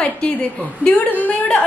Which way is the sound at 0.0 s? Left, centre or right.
Left.